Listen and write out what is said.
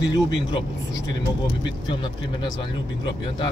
Ljubin grob, u suštini mogao bi biti film, na primjer, nazvan Ljubin grob. I onda